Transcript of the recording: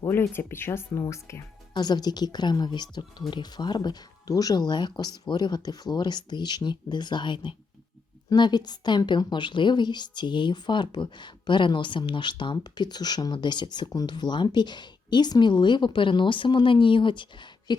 Сколюється під час носки. А завдяки кремовій структурі фарби дуже легко створювати флористичні дизайни. Навіть стемпінг можливий з цією фарбою. Переносимо на штамп, підсушуємо 10 секунд в лампі і сміливо переносимо на ніготь.